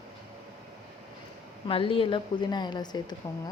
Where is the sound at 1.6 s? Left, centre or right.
Left.